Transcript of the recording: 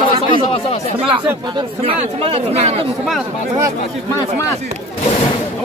Semangat, semangat, semangat, semangat, semangat, semangat, semangat.